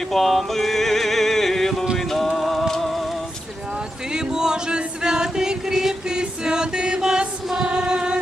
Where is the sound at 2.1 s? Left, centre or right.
Centre.